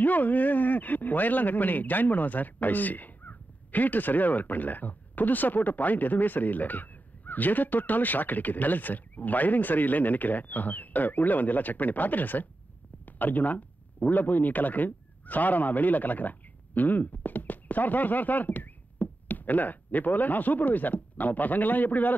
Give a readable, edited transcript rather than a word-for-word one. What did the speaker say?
ஒயர்லாம் cut பண்ணி join பண்ணுவோம் sir. ஐ C. Heater சரியா ஒர்க் பண்ணல. புதுசா போட்ட பாயிண்ட் எதுவுமே சரியில்லை. எதை தொட்டாலும் ஷாக் அடிக்குது. நல்லது சார். வயரிங் சரியில்லைன்னு நினைக்கிறேன். உள்ள வந்து எல்லாம் செக் பண்ணி பாத்துறேன் சார். அர்ஜுனா, உள்ள போய் நீ கலக்கு, சார நான் வெளியில கலக்குறேன். Sir sir sir sir. என்ன நீ போல? நான் சூப்பர்வைசர். நம்ம பசங்க எல்லாம் எப்படி வேலை